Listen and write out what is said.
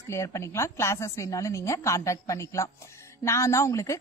Clear பண்ணிக்கலாம். Classes வேணாலும் நீங்க கான்டாக்ட் பண்ணிக்கலாம். நான் தான் உங்களுக்கு.